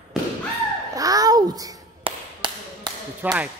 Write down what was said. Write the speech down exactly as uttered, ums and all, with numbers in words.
Ouch! Good try.